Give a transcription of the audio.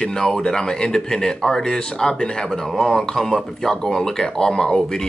Know that I'm an independent artist. I've been having a long come up. If y'all go and look at all my old videos.